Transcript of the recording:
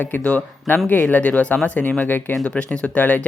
ಹಾಕಿದ್ದು, ನಮಗೆ ಇಲ್ಲದಿರುವ ಸಮಸ್ಯೆ ನಿಮಗೇಕೆ ಎಂದು ಪ್ರಶ್ನಿಸುತ್ತಾಳೆ.